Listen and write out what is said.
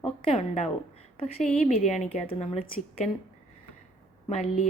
ഒക്കെ ഉണ്ടാവും. പക്ഷേ ഈ ബിരിയാണിക്കകത്ത് നമ്മൾ ചിക്കൻ, മല്ലി.